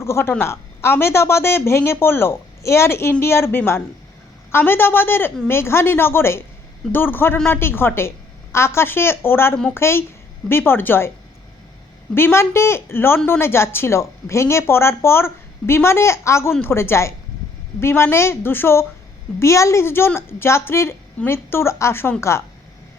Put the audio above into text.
দুর্ঘটনা, আমেদাবাদে ভেঙে পড়ল এয়ার ইন্ডিয়ার বিমান। আমেদাবাদের মেঘানীনগরে দুর্ঘটনাটি ঘটে। আকাশে ওড়ার মুখেই বিপর্যয়। বিমানটি লন্ডনে যাচ্ছিল। ভেঙে পড়ার পর বিমানে আগুন ধরে যায়। বিমানে 242 জন যাত্রীর মৃত্যুর আশঙ্কা।